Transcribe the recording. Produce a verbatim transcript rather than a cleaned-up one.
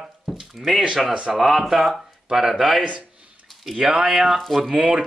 Mešana salata, paradajz, jaja od morke.